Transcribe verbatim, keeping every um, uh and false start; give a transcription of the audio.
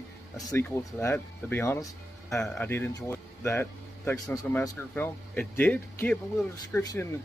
a sequel to that, to be honest. Uh, I did enjoy that Texas Chainsaw Massacre film. It did give a little description.